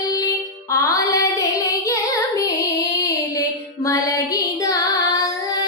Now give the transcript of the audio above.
ಆಲದೆಲೆಯ ಮೇಲೆ ಮಲಗಿದ.